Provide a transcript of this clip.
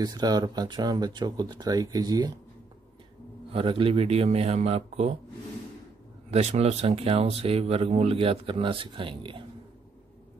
तीसरा और पांचवा बच्चों खुद ट्राई कीजिए और अगली वीडियो में हम आपको दशमलव संख्याओं से वर्गमूल ज्ञात करना सिखाएंगे।